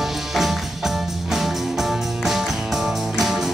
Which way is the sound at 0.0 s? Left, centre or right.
Centre.